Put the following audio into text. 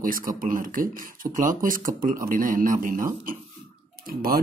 Wise கப்புள்னு இருக்குது. So clock wise couple அப்படின்னா என்ன அப்படின்னா, பாடி.